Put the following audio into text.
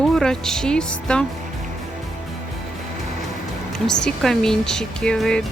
Чисто. Усі камінчики видно.